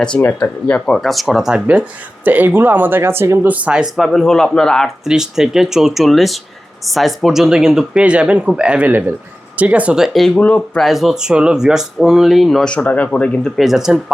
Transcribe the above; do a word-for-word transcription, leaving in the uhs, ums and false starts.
Matching একটা ইয়া ক- কাজ করা থাকবে। তো এগুলো আমাদের কাছে কিন্তু সাইজ পাবেন হলো আপনারা আটত্রিশ থেকে চৌচল্লিশ সাইজ পর্যন্ত কিন্তু পেয়ে যাবেন, খুব অ্যাভেলেবেল, ঠিক আছে? তো এইগুলো প্রাইস হচ্ছে হলো ভিউয়ার্স অনলি নয়শো টাকা করে কিন্তু পেয়ে যাচ্ছেন।